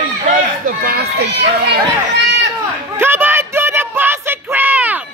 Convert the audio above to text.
Does the Boston Crab. Come on, do the Boston Crab!